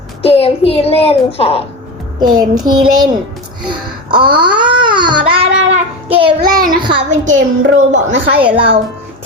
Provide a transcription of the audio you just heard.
เกมที่เล่นค่ะ เกมที่เล่น อ๋อ ได้ได้ได้เกมแรกนะคะ เป็นเกม Roblox นะคะ เดี๋ยวเรา